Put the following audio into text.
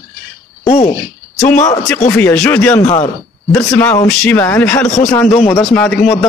و ثم ثقوا فيا، 2 ديال النهار درت معاهم اجتماع، يعني بحال دخلت عندهم وهضرت مع ديك الموظف.